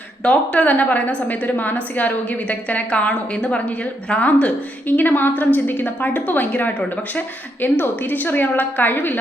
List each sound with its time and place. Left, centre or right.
0.2 s a woman's voice: left